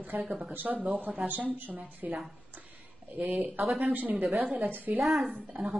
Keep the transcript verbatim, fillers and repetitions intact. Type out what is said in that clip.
את חלק הבקשות, ברוך אתה השם, שומע תפילה. הרבה פעמים כשאני מדברת על התפילה, אז אנחנו